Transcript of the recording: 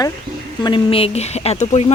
মানে মেঘ এত পরিমাণ।